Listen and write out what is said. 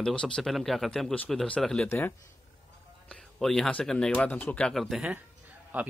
देखो सबसे पहले हम क्या करते हैं, हमको इसको इधर से रख लेते हैं और यहाँ से करने के बाद हम इसको क्या करते हैं, आप।